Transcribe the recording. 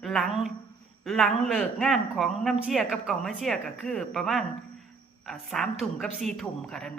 หลังเลิกงานของน้ำเชียกับเก่ามาเชียก็คือประมาณ3 ทุ่มกับ4 ทุ่มค่ะท่าน